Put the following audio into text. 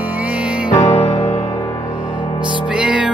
Spirit.